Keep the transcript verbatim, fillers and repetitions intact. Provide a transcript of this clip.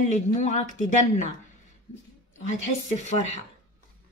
دموعك تدمع وهتحس بفرحة.